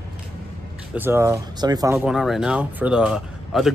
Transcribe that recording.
There's a semifinal going on right now for the other.